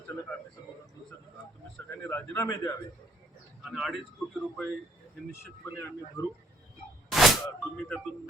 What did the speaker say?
संचालक, आम्ही सर्व संचालक, तुम्ही सगळ्यांनी राजीनामे द्यावे आणि 2.5 कोटी रुपये हे निश्चितपणे आम्ही भरू. तुम्ही त्यातून.